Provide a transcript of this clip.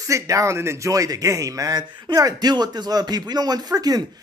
Sit down and enjoy the game, man. We gotta deal with this other people. You know, when freaking